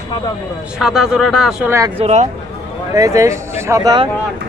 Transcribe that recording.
সাদা জোড়াটা আসলে এক জোড়া, এই যে সাদা।